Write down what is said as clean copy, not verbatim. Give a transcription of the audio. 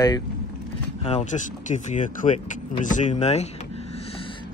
I'll just give you a quick resume.